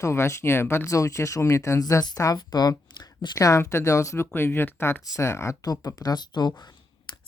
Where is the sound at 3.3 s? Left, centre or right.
Left.